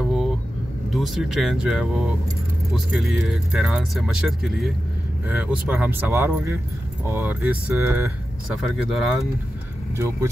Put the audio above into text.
वो दूसरी ट्रेन जो है वो उसके लिए तेहरान से मशहद के लिए उस पर हम सवार होंगे और इस सफ़र के दौरान जो कुछ।